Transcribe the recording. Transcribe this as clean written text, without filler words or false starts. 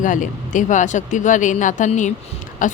निघाले. तेव्हा शक्तीद्वारे नाथांनी.